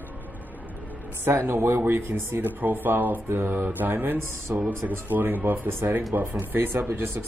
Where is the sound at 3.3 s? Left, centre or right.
Right.